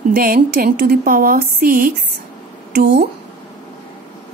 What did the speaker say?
Then 10 to the power 6 to